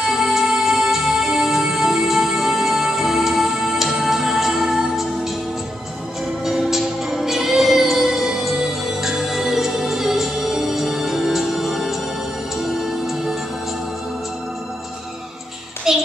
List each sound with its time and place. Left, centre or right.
0.0 s music: centre
6.4 s music: centre
15.9 s child singing: centre